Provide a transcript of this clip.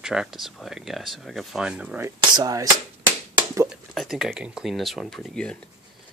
Tractor Supply, I guess, if I can find the right size. But I think I can clean this one pretty good.